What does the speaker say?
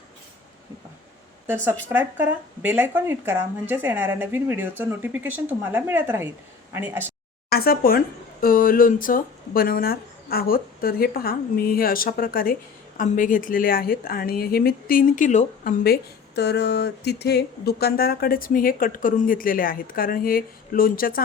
तर सबस्क्राईब करा, bell icon hit करा, म्हणजेच येणाऱ्या नवीन व्हिडिओचं नोटिफिकेशन तुम्हाला मिळत राहील. आणि अशा आज आपण लोणचं बनवणार आहोत. तर हे पहा, मी हे अशा प्रकारे आंबे घेतलेले आहेत आणि हे मी 3 किलो आंबे तर तिथे दुकानदाराकडेच मी हे कट करून घेतलेले आहेत, कारण हे लोणच्याचा.